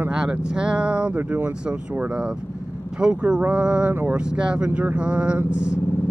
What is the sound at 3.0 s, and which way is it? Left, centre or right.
Speech, centre.